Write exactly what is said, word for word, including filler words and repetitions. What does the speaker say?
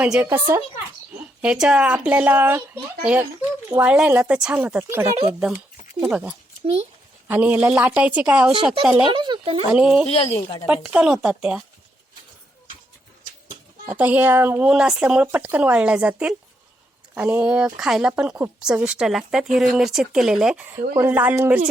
म्हणजे कसं ह्याच्या आपल्याला हे वाळलंय ना तर छान होतात कडक एकदम. हे बघा. मी आणि ह्याला लाटायची काय आवश्यकता नाही आणि पटकन होतात त्या. आता हे ऊन असल्यामुळे पटकन वाळल्या जातील आणि खायला पण खूप चविष्ट लागतात. हिरवी मिरचीत केलेले आहे, कोण लाल मिरची.